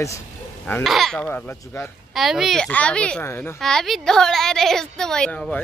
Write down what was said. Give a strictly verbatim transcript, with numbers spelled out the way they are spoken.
हामीले तपाईँहरूलाई झुका हामी हामी हामी दौडाएर यस्तो भयो। अब है।